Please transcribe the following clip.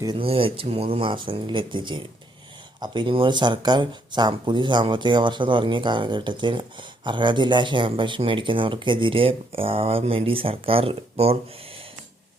വെച്ച് 3 മാസങ്ങളിൽ എത്തിച്ചേരും. അപ്പോൾ ഇനി മുതൽ സർക്കാർ പുതിയ സാമ്പത്തിക വർഷം തുടങ്ങിയ കാലഘട്ടത്തിൽ അർഹതയില്ലാത്ത ക്ഷേമ പെൻഷൻ മേടിക്കുന്നവർക്കെതിരെ ആവാൻ വേണ്ടി സർക്കാർ ഇപ്പോൾ.